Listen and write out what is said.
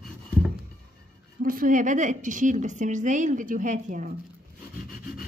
بصوا هي بدأت تشيل بس مش زي الفيديوهات يعني.